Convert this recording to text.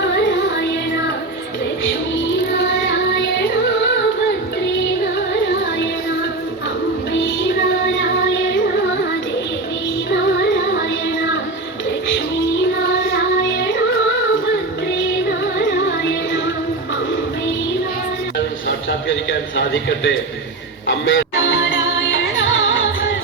നാരായണ ലക്ഷ്മി നാരായണ ഭദ്രേ നാരായണ അമ്മേ നാരായണ ദേവി നാരായണ ലക്ഷ്മി നാരായണ ഭദ്രേ നാരായണ അമ്മേ നാരായണ. സാക്ഷാത്കരിക്കാൻ സാധിക്കട്ടെ. അമ്മേ. നാരായണ.